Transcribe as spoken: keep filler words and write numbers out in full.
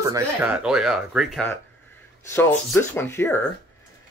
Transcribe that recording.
Super nice cat. Oh yeah, great cat. So this one here.